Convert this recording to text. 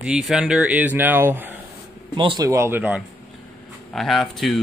The fender is now mostly welded on. I have to